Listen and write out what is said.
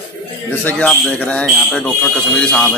जैसे कि आप देख रहे हैं यहाँ पे डॉक्टर कश्मीरी साहब।